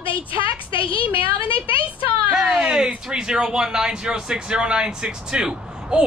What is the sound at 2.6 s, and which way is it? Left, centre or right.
Speech, centre.